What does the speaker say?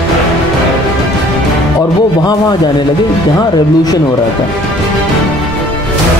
और वो वहाँ वहाँ जाने लगे जहाँ रेवोल्यूशन हो रहा था।